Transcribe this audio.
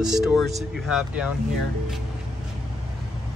The storage that you have down here.